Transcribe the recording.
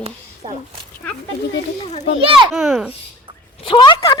এদিকে। সবাই।